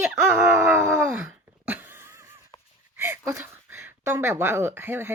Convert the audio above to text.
อ้อ ก็ ต้องแบบว่า เออให้